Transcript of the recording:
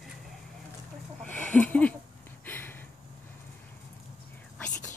Ось.